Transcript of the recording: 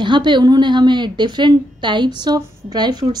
यहाँ पे उन्होंने हमें different types of dry fruits।